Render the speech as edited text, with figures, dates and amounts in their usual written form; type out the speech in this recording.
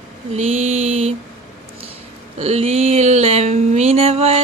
Lille mineva.